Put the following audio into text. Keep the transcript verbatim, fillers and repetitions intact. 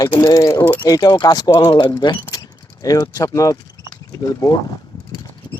সাইকেলে ও এইটাও কাজ করানো লাগবে। এই হচ্ছে আপনার বোর্ড।